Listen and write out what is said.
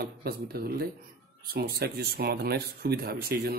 Alpha plus beta ধরলে সমস্যা কিছু সমাধানের সুবিধা হবে, সেই জন্য।